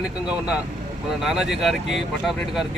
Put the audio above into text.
స్థానికంగా ఉన్న మన నానాజీ గారికి, పట్టాభిరెడ్డి గారికి.